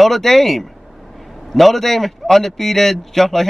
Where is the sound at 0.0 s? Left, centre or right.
Centre.